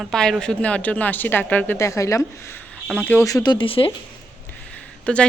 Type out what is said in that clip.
পায়ের ওষুধ নেওয়ার জন্য আসছি, ডাক্তারকে দেখাইলাম, আমাকে ওষুধও দিছে। তো যাই।